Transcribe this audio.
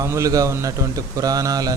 మామూలుగా ఉన్నటువంటి పురాణాలు.